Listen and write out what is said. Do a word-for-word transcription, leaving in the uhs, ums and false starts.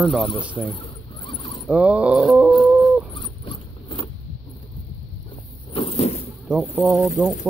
On this thing. Oh, don't fall, don't fall.